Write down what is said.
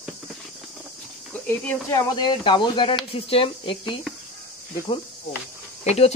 তো এটি হচ্ছে আমাদের double battery system একটি, দেখুন এটি হচ্ছে।